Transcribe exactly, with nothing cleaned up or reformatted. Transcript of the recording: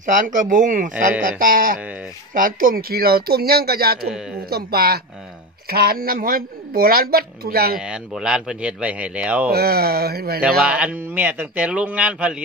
สารกระบุงสารกระตา เออ สารต้มขี้เหลาต้มย่างกระยาต้มปูต้มปลา เออ สารน้ำห้อยโบราณบัดทุกอย่าง แม่นโบราณเพิ่นเฮ็ดไว้ให้แล้ว เออเฮ็ดไว้ แต่ว่าอันแม่ตั้งแต่โรงงานผลิต